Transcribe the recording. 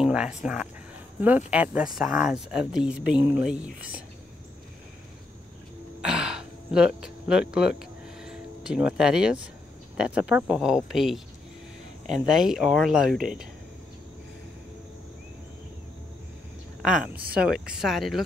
Last night. Look at the size of these bean leaves. Look, look, look. Do you know what that is? That's a purple hull pea. And they are loaded. I'm so excited. Look.